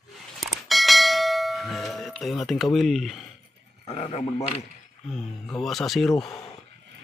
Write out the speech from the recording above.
Ito yung ating kawil. Ano na barbari? Gawa sa zero.